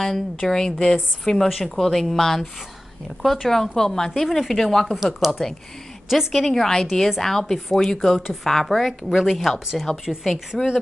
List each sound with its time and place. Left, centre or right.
0.0 s a woman's voice: centre
1.5 s a woman's voice: centre
4.9 s speech: centre
6.4 s a woman's voice: centre